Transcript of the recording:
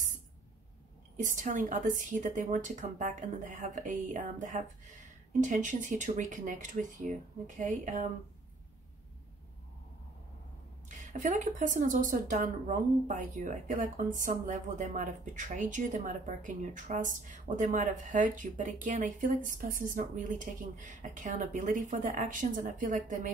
Is telling others here that they want to come back and that they have intentions here to reconnect with you, okay? I feel like your person has also done wrong by you. I feel like on some level they might have betrayed you, they might have broken your trust, or they might have hurt you. But again, I feel like this person is not really taking accountability for their actions, and I feel like they may